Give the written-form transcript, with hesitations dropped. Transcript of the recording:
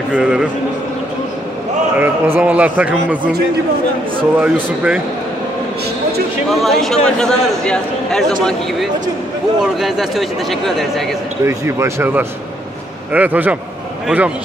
Teşekkür ederim. Evet, o zamanlar takımımızın Sola Yusuf Bey. Vallahi inşallah kazanırız ya. Her zamanki gibi. Bu organizasyon için teşekkür ederiz herkese. Peki, başarılar. Evet hocam. Hocam.